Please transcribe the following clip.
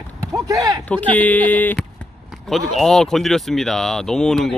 오케이. 토키 건드렸습니다. 넘어오는 거.